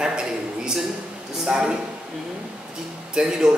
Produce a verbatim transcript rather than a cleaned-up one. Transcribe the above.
Have any reason to study, Mm-hmm. you- then you don't.